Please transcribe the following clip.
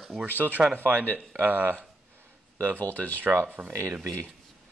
We're still trying to find it, the voltage drop from A to B.